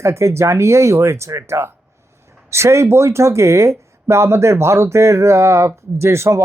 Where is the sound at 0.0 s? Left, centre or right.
Right.